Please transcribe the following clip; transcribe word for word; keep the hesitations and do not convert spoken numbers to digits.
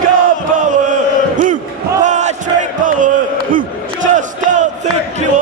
Got power, Patrick Power, just don't think you.